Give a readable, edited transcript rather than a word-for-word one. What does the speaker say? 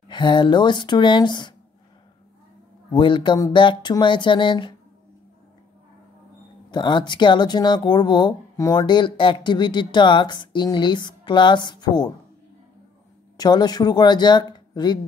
Hello students, welcome back to my channel. তো আজকে আলোচনা করব Model Activity Task English class 4। চলো শুরু করা যাক। Read.